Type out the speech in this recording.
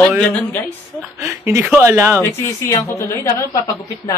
Ganun, guys? Hindi ko alam. Nagsisiyan ko tuloy. Dapat papagupit na.